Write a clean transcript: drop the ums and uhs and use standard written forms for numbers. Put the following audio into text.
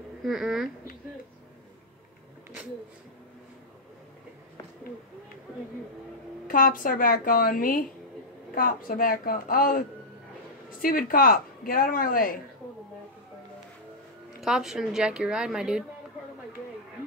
Mm-mm. Cops are back on me. Cops are back on. Oh, stupid cop. Get out of my way. Cops trying to jack your ride, my dude.